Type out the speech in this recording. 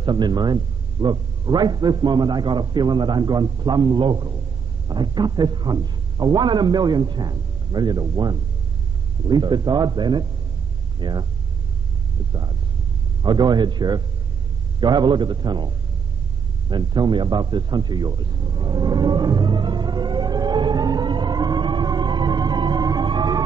Something in mind? Look, right this moment, I got a feeling that I'm going plumb loco. But I got this hunch. A 1 in a million chance. A million to one. At least it's odds, ain't it? Yeah, it's odds. I'll go ahead, Sheriff. Go have a look at the tunnel. Then tell me about this hunch of yours.